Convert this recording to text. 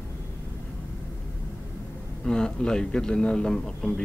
لا يوجد لأننا لم أقم.